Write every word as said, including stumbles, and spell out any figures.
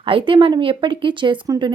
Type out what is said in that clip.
అయితే మనం ఎప్పటికీ చేసుకుంటూనే.